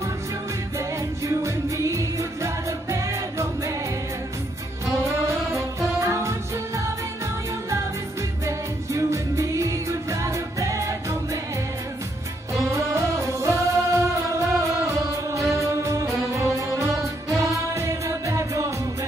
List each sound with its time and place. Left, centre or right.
0.7 s music: right
5.6 s music: right
8.5 s music: right
12.7 s music: right